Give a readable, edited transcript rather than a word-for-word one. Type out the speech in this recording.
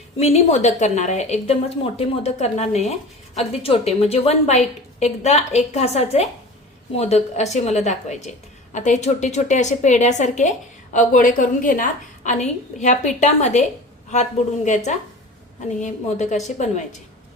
Mini modak करणार आहे, एकदमच मोठे मोदक करणार नाही आहे, अगदी छोटे म्हणजे वन बाईट, एकदा एक घासाचे मोदक असे मला दाखवायचे. आता हे छोटे छोटे असे पेढ्यासारखे गोळे करून घेणार आणि ह्या पिठामध्ये हात बुडवून घ्यायचा आणि हे मोदक असे बनवायचे.